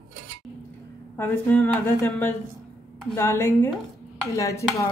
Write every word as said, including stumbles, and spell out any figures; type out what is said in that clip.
अब इसमें हम आधा चम्मच डालेंगे इलायची पाउडर।